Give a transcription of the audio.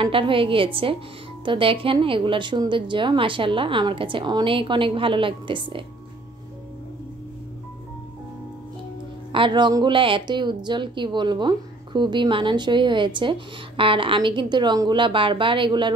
Planter হয়ে গিয়েছে। তো দেখেন এগুলার সৌন্দর্য, মাশাআল্লাহ, আমার কাছে অনেক অনেক ভালো লাগতেছে। আর রঙগুলা এতই উজ্জ্বল কি বলবো, খুবই মানানসই হয়েছে। আর আমি কিন্তু রঙগুলা বারবার এগুলার